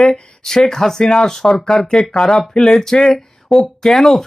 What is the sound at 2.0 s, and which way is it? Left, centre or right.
Speech, left.